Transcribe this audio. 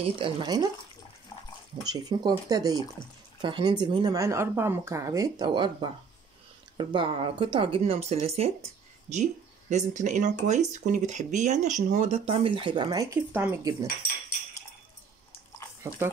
يتقل معانا، اهو شايفين هو ابتدى يتقل. فهننزل هنا معانا 4 مكعبات أو أربع قطع جبنه مثلثات. دي لازم تنقي نوع كويس تكوني بتحبيه يعني، عشان هو ده الطعم اللي هيبقى معاكي في طعم الجبنة. حطها.